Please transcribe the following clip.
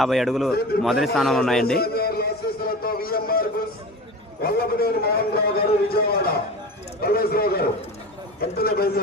50 అడుగులు మొదటి స్థానంలో ఉన్నాయండి. వల్లభనేని మోహన్ రావు గారు, విజయవాడ. పరమేశ్వరరావు గారు వెంటనే.